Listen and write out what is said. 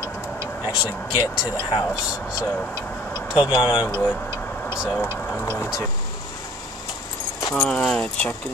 actually get to the house. So, told Mom I would, so I'm going to. Alright, checking.